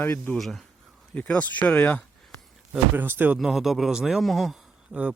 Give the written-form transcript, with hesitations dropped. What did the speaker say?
Навіть дуже. Якраз вчора я пригостив одного доброго знайомого.